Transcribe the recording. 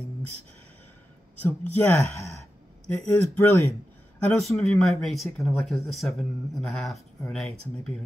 So yeah, it is brilliant. I know some of you might rate it kind of like a 7.5 or an 8, or maybe even